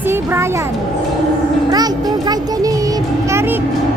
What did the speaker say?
Si Brian. Brian, tour guide ka ni Eric.